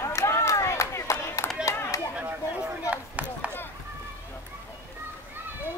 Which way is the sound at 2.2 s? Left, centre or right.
Right.